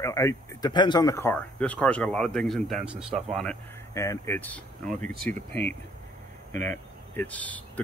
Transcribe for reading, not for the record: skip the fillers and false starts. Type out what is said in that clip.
It depends on the car. This car's got a lot of dings and dents and stuff on it, and it's, I don't know if you can see the paint in it. The